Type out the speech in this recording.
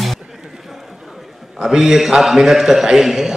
अभी एक आध मिनट का टाइम है।